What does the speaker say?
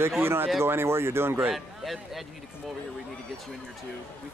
Vicki, you don't have to go anywhere. You're doing great. Ed, you need to come over here. We need to get you in here too.